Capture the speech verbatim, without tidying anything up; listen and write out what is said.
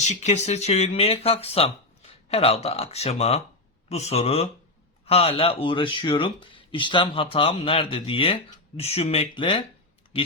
Kesire çevirmeye kalksam herhalde akşama bu soru hala uğraşıyorum. İşlem hatam nerede diye düşünmekle.